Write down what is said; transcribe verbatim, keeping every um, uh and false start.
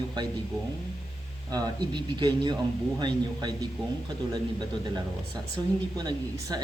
Kay Digong, uh, ibibigay niyo ang buhay niyo kay Digong katulad ni Bato de la Rosa. So hindi po nag-iisa.